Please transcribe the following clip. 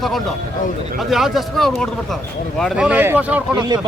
ತಗೊಂಡು ಅದು ಯಾವ ಜಸ್ಟ್ ಅವ್ರು ಹೊಡೆದು ಬಿಡ್ತಾರೆ. ಅವ್ರು 5 ವರ್ಷ ಹೊಡ್ಕೊಂಡು ಹೋಗ್ತಾರೆ.